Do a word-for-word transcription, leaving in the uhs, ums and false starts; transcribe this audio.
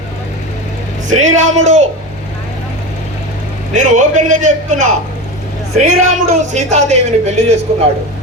శ్రీరాముడు, నేను ఓపెన్ గా చెప్తున్నా, శ్రీరాముడు సీతాదేవిని పెళ్లి చేసుకున్నాడు.